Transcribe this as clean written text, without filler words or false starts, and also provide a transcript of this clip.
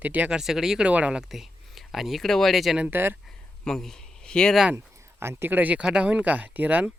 ते टेकाड सगळं इकडं वाढावं लागते. आणि इकडं वाढ्याच्या नंतर मग हे रान आणि तिकडं जे खड्डा होईन का ते रान.